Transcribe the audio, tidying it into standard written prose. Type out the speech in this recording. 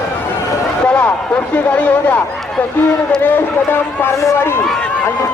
चला, पुढची गाडी येऊ द्या. सचिन गणेश कदम, पार्लेवाडी आणि.